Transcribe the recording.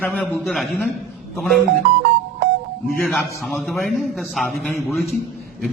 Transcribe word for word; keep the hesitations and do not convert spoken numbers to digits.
আমি আর বলতে রাজি নই। তখন আমি নিজের রাগ সামালতে পারিনি, তাই স্বাভাবিক আমি বলেছি।